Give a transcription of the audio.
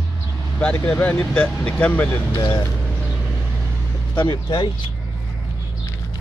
بعد كده بقى نبدأ نكمل الطمي بتاعي.